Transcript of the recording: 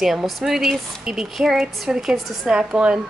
Animal smoothies, baby carrots for the kids to snack on.